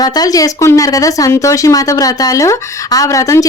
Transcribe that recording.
వ్రతాలు చేసుకుంటున్నారు కదా, సంతోషి మాత వ్రతాలు. ఆ వ్రతం.